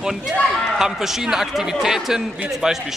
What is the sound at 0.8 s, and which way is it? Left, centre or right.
A man's voice, centre.